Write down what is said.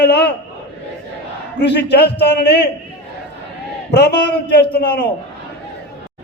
కృషి చేస్తానని ప్రమాణం చేస్తున్నాను.